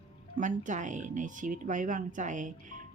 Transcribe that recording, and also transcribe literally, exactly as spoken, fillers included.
มั่นใจในชีวิตไว้วางใจ